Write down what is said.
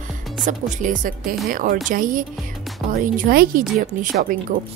सब कुछ ले सकते हैं। और जाइए और इन्जॉय कीजिए अपनी शॉपिंग को।